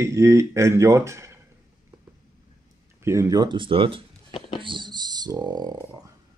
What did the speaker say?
PNJ. PNJ ist das. So.